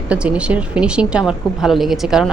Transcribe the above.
জিনিসের ফিনিশিংটা আমার খুব ভালো লেগেছে, কারণ।